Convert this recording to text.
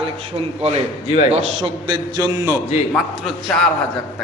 Collection করে জি ভাই। দর্শকদের জন্য মাত্র 4000 টাকা।